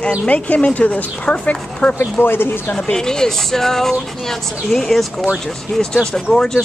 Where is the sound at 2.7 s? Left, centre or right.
Centre.